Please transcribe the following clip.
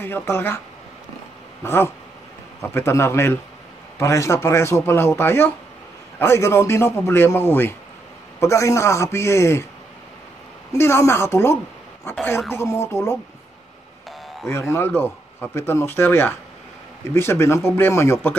Hirap talaga. Nakaw, Kapitan Arnel, parehas na parehas ho pala ho tayo. Ay, ganoon din ho problema ko eh. Pag aking nakakapi eh, hindi na ako makatulog. Napakahirap di ko makatulog. Kuya Ronaldo, Kapitan Osteria, ibig sabihin ang problema nyo, pagka